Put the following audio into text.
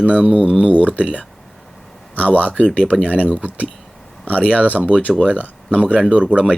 ഒന്നും ഓർത്തില്ല. ആ വാക്ക് കിട്ടിയപ്പോൾ ഞാനങ്ങ് കുത്തി. അറിയാതെ സംഭവിച്ചു പോയതാ. നമുക്ക് രണ്ടുപേർ കൂടെ.